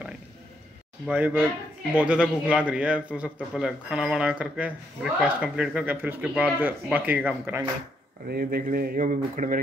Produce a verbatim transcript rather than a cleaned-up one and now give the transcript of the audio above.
भाई बहुत ज़्यादा भूख लग रही है, तो सबसे पहले खाना वाना करके ब्रेकफास्ट कंप्लीट करके फिर उसके बाद बाकी के काम करांगे। अरे ये देख ले, ये भी भूखड़ मेरे।